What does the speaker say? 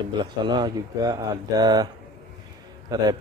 Sebelah sana juga ada.